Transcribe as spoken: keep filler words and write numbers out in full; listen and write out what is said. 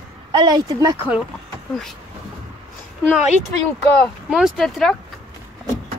Elejted, meghalok. Na, itt vagyunk a Monster Truck.